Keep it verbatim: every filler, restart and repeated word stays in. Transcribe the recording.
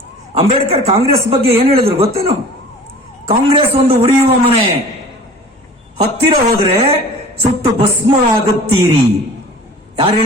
ಅಂಬೇಡ್ಕರ್ ಕಾಂಗ್ರೆಸ್ ಬಗ್ಗೆ ಏನ್ ಹೇಳಿದ್ರು ಗೊತ್ತೇನು? ಕಾಂಗ್ರೆಸ್ ಒಂದು ಉರಿಯುವ ಮನೆ, ಹತ್ತಿರ ಹೋದ್ರೆ ಸುಟ್ಟು ಭಸ್ಮವಾಗುತ್ತೀರಿ. ಯಾರು?